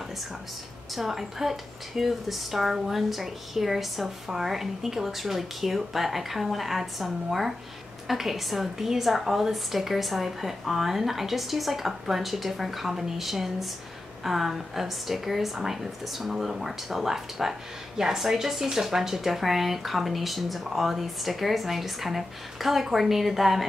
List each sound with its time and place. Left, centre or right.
0.9 s speech: centre